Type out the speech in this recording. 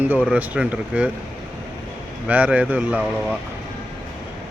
இங்கே ஒரு ரெஸ்டாரண்ட் இருக்குது. வேறு எதுவும் இல்லை அவ்வளோவா.